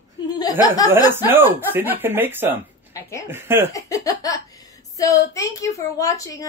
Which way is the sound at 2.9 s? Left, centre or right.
Centre.